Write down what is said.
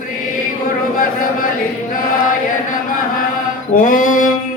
ಶ್ರೀ ಗುರು ಬಸವಲಿಂಗಾಯ ನಮಃ. ಓಂ.